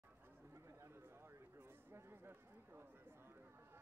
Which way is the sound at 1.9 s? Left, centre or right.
Right.